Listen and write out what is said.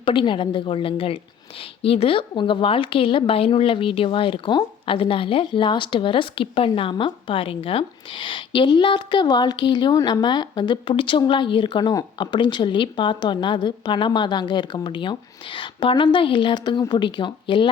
இப்படி நடந்து கொள்ளுங்கள். இது உங்கள் வாழ்க்கையில் பயனுள்ள வீடியோவாக இருக்கும். அதனால லாஸ்ட் வர ஸ்கிப் பண்ணாமல் பாருங்கள். எல்லாருக்க வாழ்க்கையிலையும் நம்ம வந்து பிடிச்சவங்களாக இருக்கணும் அப்படின்னு சொல்லி பார்த்தோன்னா அது பணமாக தாங்க இருக்க முடியும். பணம் தான் எல்லாத்துக்கும் பிடிக்கும்.